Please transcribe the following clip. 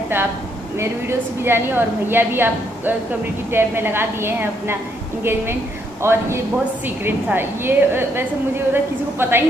तो आप मेरे वीडियो से भी जानिए और भैया भी आप कम्युनिटी टैब में लगा दिए हैं अपना इंगेजमेंट। और ये बहुत सीक्रेट था, ये वैसे मुझे उधर किसी को पता ही।